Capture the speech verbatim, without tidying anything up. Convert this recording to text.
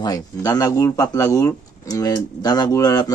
হয়। দানা গুড়, পাতলা গুড়, দানা গুড় আর আপনার।